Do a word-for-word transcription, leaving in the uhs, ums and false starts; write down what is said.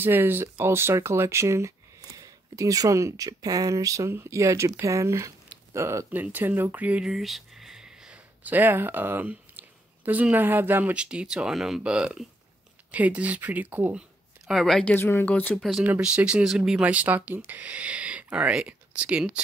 It says All-Star Collection. I think it's from Japan or something. Yeah, Japan. The Nintendo creators. So yeah, um, doesn't have that much detail on them, but hey, this is pretty cool. Alright, I guess we're gonna go to present number six, and it's gonna be my stocking. Alright, let's get into